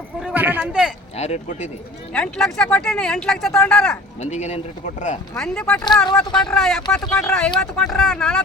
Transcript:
ಕುರಿ ಹೊಲ ನಂದೇ. ಯಾವ ರೇಟ್ ಕೊಟ್ಟಿದ್ದಿ? 8 ಲಕ್ಷ ಕೊಟ್ಟಿನಿ, 8 ಲಕ್ಷ ತಗೊಂಡಾರ. ಮಂದಿಗೆ ಏನೇನು ರೇಟ್ ಕೊಟ್ರ? ಮಂದಿ ಕೊಟ್ರ 60 ಕೊಟ್ರ, 70 ಕೊಟ್ರ, 50 ಕೊಟ್ರ, 40.